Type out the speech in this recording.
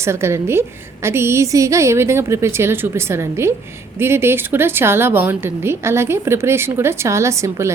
కదండి, అది ఈజీగా ఏ విధంగా ప్రిపేర్ చేయాలో చూపిస్తానండి. దీని టేస్ట్ కూడా చాలా బాగుంటుంది, అలాగే ప్రిపరేషన్ కూడా చాలా సింపుల్.